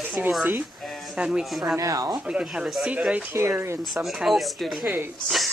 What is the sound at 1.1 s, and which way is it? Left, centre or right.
Speech, centre.